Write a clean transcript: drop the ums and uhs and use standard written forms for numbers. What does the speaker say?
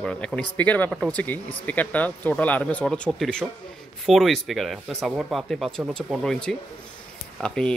পারেন। এখন স্পিকারের ব্যাপারটা হচ্ছে কি, স্পিকারটা total RMS watt 3600, 4 way স্পিকারে আপনার সাবউফার আপনি পাচ্ছেন হচ্ছে 15 ইঞ্চি। আপনি